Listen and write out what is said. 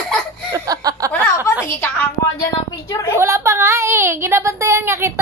Wala pa, sige kakakuha dyan ng picture eh. Wala pa nga eh. Ginabantayan nga kita.